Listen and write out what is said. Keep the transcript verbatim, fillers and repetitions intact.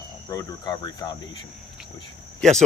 Road to Recovery Foundation, which Yeah, so.